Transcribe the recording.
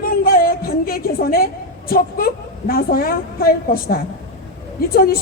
일본과의 관계 개선에 적극 나서야 할 것이다.